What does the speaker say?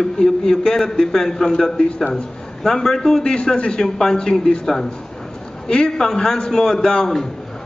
You cannot defend from that distance. Number two distance is yung punching distance. If ang hands mo down,